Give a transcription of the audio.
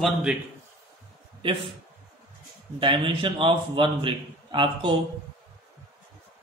One brick, if dimension of one brick आपको।